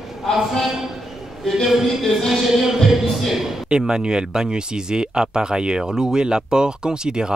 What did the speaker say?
Afin de devenir des ingénieurs techniciens. Emmanuel Bagnossizé a par ailleurs loué l'apport considérable.